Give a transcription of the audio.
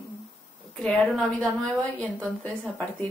Crear una vida nueva y entonces a partir